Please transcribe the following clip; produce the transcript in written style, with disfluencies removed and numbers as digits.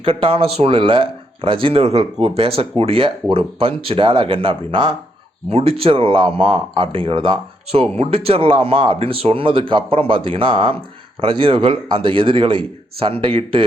இக்கட்டான சூழ்நிலை ரஜினி அவர்கள் பேசக்கூடிய ஒரு பஞ்ச் டயலாக் என்ன அப்படின்னா, முடிச்சிடலாமா அப்படிங்கிறது தான். ஸோ முடிச்சிடலாமா அப்படின்னு சொன்னதுக்கு அப்புறம் பார்த்தீங்கன்னா ரஜினி அவர்கள் அந்த எதிரிகளை சண்டையிட்டு.